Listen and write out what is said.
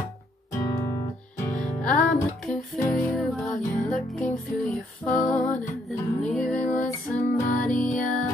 I'm looking through you while you're looking through your phone and then leaving with somebody else.